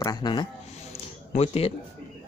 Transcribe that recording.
ប្រាស់ហ្នឹងណា។មួយទៀត។